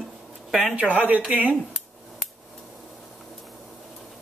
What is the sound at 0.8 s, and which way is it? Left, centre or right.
Speech, right.